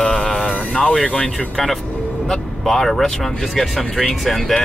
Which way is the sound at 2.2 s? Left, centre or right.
Centre.